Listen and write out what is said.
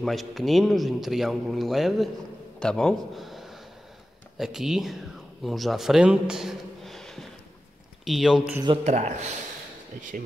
Mais pequeninos, em triângulo em LED, tá bom? Aqui, uns à frente e outros atrás. Deixem.